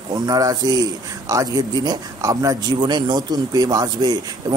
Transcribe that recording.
কন্যা রাশি, আজকের দিনে আপনার জীবনে নতুন প্রেম আসবে এবং